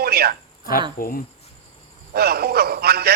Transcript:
เนี่ย ครับผม เออ ปู่ก็มั่นใจ